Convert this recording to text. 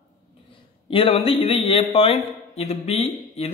இதில் வந்து இது ஏ பாயிண்ட், இது பி, இது.